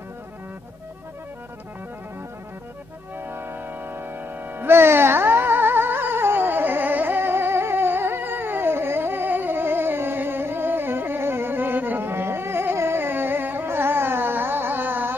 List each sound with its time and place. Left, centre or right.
3.3 s music: right